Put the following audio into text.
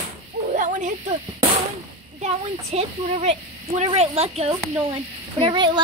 Oh, that one hit the, that one tipped whenever it let go, Nolan. Whenever it let